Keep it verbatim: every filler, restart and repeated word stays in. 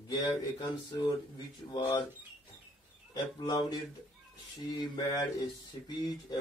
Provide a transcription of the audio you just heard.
Gave a concert which was applauded. She made a speech.